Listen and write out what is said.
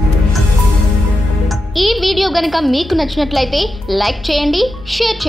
ఈ వీడియో గనుక మీకు నచ్చినట్లయితే లైక్ చేయండి, షేర్ చేయండి.